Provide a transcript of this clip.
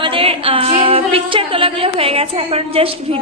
আমাদের পিকচার তোলাগুলো হয়ে গেছে, এখন জাস্ট।